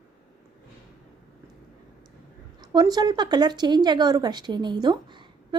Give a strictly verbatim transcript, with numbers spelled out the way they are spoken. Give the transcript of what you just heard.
ಒಂದು ಸ್ವಲ್ಪ colour change ಆಗೋವರೆಗೂ ಅಷ್ಟೇ ಇದು.